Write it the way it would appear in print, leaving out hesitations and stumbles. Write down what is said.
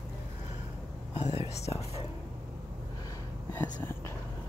Other stuff isn't.